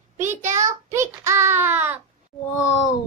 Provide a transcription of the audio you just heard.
Beetle pick up. Wow.